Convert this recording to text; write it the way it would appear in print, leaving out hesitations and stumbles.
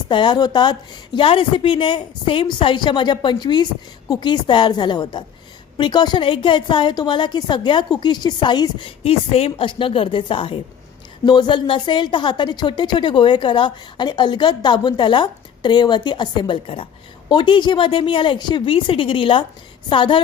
तयार होतात. या रेसिपीने सेम साईजच्या माझ्या 25 कुकीज तयार झाल्या होतात. प्रिकॉशन एक घ्यायचं आहे तुम्हाला की सगळ्या कुकीजची साईज ही सेम असणं गरजेचं आहे. नोझल नसेल तर हाताने छोटे छोटे गोळे करा आणि अलगद दाबून त्याला ट्रेवरती असेंबल करा. OTGमध्ये मी याला 120 डिग्रीला साधारण.